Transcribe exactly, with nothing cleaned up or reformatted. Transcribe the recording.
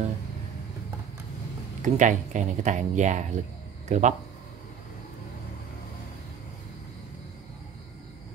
Cứng cây, cây này cái tàn già lực cơ bắp.